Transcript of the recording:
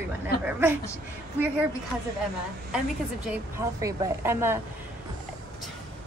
Everyone ever, but we're here because of Emma and because of Jay Pelphrey. But Emma,